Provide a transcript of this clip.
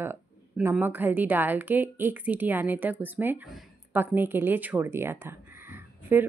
नमक हल्दी डाल के एक सीटी आने तक उसमें पकने के लिए छोड़ दिया था। फिर।